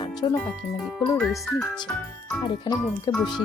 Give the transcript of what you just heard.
তার জন্য কাকিমা কি করলো, রেস্ট নিচ্ছে। আর এখানে বোনকে বসিয়ে।